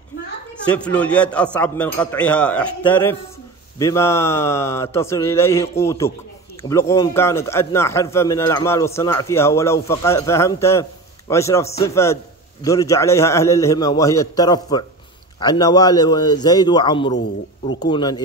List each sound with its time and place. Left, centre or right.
0.7 s a man's voice: centre